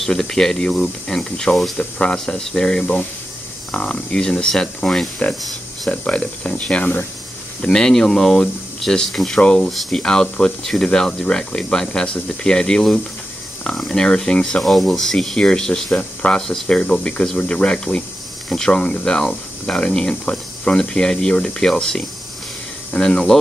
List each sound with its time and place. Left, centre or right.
0.0 s speech: centre; by 7.1 s left
7.6 s speech: centre